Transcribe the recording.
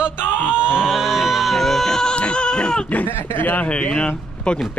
We out here, you know? Fucking.